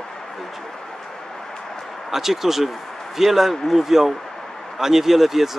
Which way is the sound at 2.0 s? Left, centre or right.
Centre.